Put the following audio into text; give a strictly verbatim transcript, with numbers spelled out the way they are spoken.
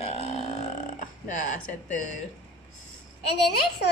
Dah settle. And the next one.